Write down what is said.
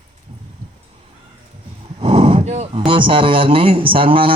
Sir గారిని సన్మానం.